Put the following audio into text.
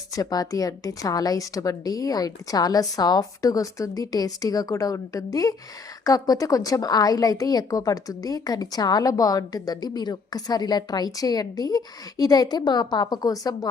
చపాతీ అంటే చాలా ఇష్టమండి. అండ్ చాలా సాఫ్ట్గా వస్తుంది, టేస్టీగా కూడా ఉంటుంది. కాకపోతే కొంచెం ఆయిల్ అయితే ఎక్కువ పడుతుంది, కానీ చాలా బాగుంటుందండి. మీరు ఒక్కసారి ఇలా ట్రై చేయండి. ఇదైతే మా పాప కోసం.